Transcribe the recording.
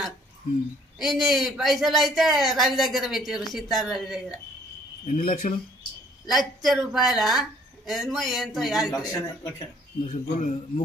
ఇన్ని పైసలు అయితే రవి దగ్గర పెట్టారు, సీతారు రవి దగ్గర. ఎన్ని లక్షలు? 1,00,000 రూపాయల ఏమో ఎంతో. 1,00,000 రూపాయలు.